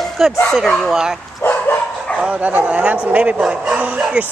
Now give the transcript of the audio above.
Good sitter you are. Oh, that is a handsome baby boy. You're